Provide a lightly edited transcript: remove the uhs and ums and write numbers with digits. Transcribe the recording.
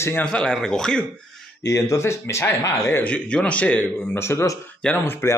Enseñanza la he recogido. Y entonces me sabe mal, ¿eh? Yo no sé, nosotros ya no hemos peleado.